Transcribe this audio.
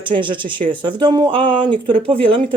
Część rzeczy sieję sobie w domu, a niektóre powielam i też.